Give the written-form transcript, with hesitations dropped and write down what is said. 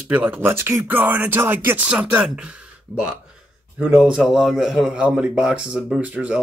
Be like, let's keep going until I get something. But who knows how long that, how many boxes and boosters.